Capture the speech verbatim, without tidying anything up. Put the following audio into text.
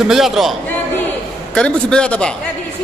ꯌꯥꯗ꯭ꯔꯣ? ꯀꯔꯤꯝ ꯄꯨꯁꯤꯟꯕ ꯌꯥꯗꯕ?